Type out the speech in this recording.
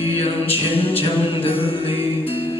一样坚强的理。